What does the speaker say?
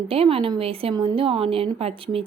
అంటే మనం వేసే ముందు ఆనియన్, పచ్చిమిర్చి.